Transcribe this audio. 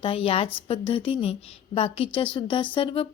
आता याच पद्धतीने बाकीच्यासुद्धा सर्व.